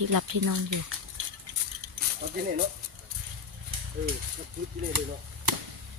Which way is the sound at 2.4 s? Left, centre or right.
Centre.